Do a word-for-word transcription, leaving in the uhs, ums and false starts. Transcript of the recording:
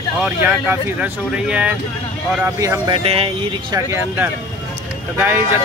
और यहाँ काफ़ी रश हो रही है और अभी हम बैठे हैं ई रिक्शा के अंदर। तो गाइस।